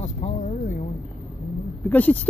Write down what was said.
Lost power, everything. Because it's